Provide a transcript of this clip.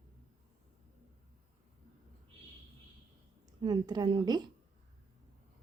ನಂತರ ನೋಡಿ.